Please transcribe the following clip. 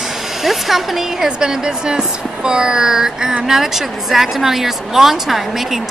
This company has been in business for, I'm not sure the exact amount of years, long time, making